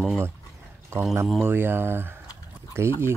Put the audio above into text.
Mọi người, con 50 kg.